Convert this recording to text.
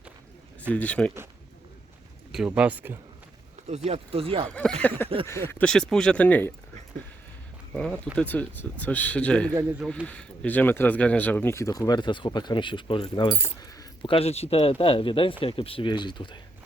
Zjedliśmy kiełbaskę. Kto zjadł, to zjadł. Kto się spóźnia, ten nie je. A tutaj coś się dzieje. Ganiać żołniki. Jedziemy teraz ganiać żałobniki do Huberta, z chłopakami się już pożegnałem. Pokażę Ci te wiedeńskie, jakie przywieźli tutaj.